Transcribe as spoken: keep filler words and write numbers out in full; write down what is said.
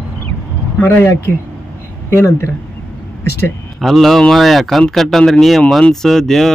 ಮರ ಯಾಕೆ, ಏನಂತೀರ ಅಷ್ಟೇ. ಅಲ್ಲೋ ಮಾರಾಯ, ಕಂತ್ ಕಟ್ಟಂದ್ರೆ ನೀ ಮನ್ಸು ದೇವ್ರ.